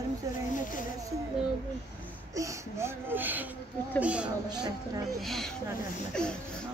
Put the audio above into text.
Rəhmət eləsin. Bütün balalar. Şəhidlərimizin hamısına rəhmət eləsin.